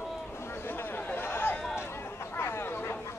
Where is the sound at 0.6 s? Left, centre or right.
Left.